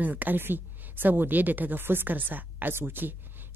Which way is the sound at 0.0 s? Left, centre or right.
Right.